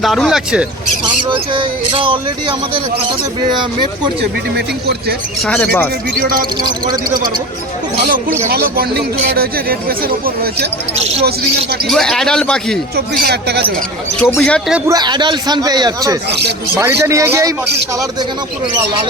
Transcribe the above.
দারুণ লাগছে। সান রয়েছে, এটা অলরেডি আমাদের খাঁচাতে মেট করছে, মেটিং করছে। আরে বাস। মেটিংয়ের ভিডিওটা তোমার পরে দিতে পারবো। খুব ভালো, খুব ভালো বন্ডিং জোড়া রয়েছে, রেড বেসের ওপর রয়েছে, ক্লোজ রিং এর পাখি। পুরো অ্যাডাল্ট পাখি। 24,000 টাকা জোড়া। 24,000 টাকায় পুরো অ্যাডাল্ট সান পেয়ে যাচ্ছে বাড়িতে নিয়ে গিয়েই। পাখির কালার দেখে না, পুরো লাল।